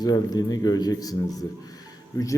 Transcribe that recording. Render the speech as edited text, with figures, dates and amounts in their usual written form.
Düzeldiğini göreceksinizdir.